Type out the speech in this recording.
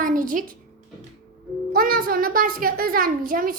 Tanecik. Ondan sonra başka özenmeyeceğim. Hiç.